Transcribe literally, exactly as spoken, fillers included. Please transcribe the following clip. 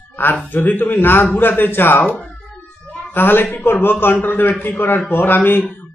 আর যদি তুমি না ঘুরাতে চাও তাহলে কি করব, কন্ট্রোল দেবে টি করার পর আমি।